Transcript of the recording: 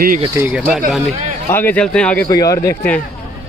ठीक है, मेहरबानी। आगे चलते हैं, आगे कोई और देखते हैं।